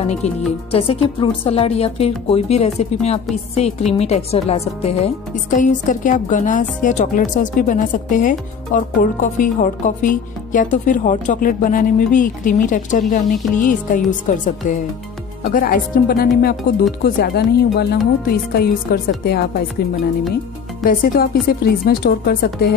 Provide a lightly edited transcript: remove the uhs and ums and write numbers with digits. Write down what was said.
के लिए, जैसे कि फ्रूट सलाद या फिर कोई भी रेसिपी में आप इससे क्रीमी टेक्सचर ला सकते हैं। इसका यूज करके आप गनाश या चॉकलेट सॉस भी बना सकते हैं और cold coffee, hot coffee या तो फिर हॉट चॉकलेट बनाने में भी क्रीमी टेक्सचर लाने के लिए इसका यूज कर सकते हैं। अगर आइसक्रीम बनाने में आपको दूध को ज्यादा नहीं उबालना हो तो इसका यूज कर सकते हैं आप आइसक्रीम बनाने में। वैसे तो आप इसे फ्रीज में स्टोर कर सकते हैं।